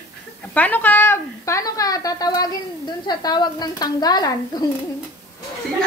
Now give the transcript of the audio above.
Paano ka tatawagin dun sa tawag ng tanggalan kung Sino?